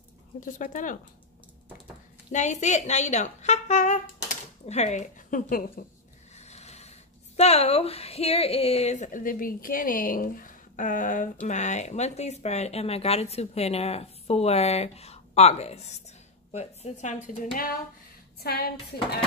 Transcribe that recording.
I'll just wipe that out. Now you see it, now you don't. Ha ha. All right. So here is the beginning of my monthly spread and my gratitude planner for August. What's the time to do now? Time to